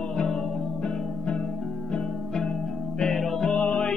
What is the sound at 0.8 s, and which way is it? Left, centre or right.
Music, left.